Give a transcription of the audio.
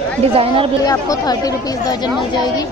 Designer भी आपको 30 rupees दर्जन मिल जाएगी।